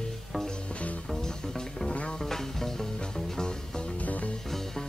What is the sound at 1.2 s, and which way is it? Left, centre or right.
Music, centre.